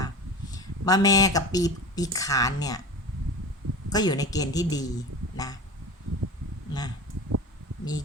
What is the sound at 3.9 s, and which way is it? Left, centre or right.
Speech, centre.